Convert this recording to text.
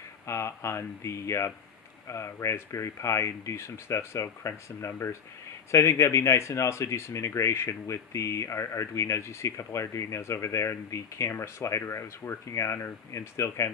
on the Raspberry Pi and do some stuff, so crunch some numbers. So I think that'd be nice, and also do some integration with the Arduinos. You see a couple Arduinos over there, and the camera slider I was working on, or am still kind of